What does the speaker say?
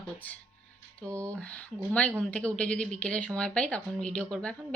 করছে। তো ঘুমাই, ঘুম থেকে উঠে যদি বিকেলে সময় পাই তখন ভিডিও করবো। এখন।